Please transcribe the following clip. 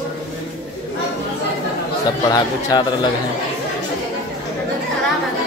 सब पढ़ाकू छात्र लग हैं।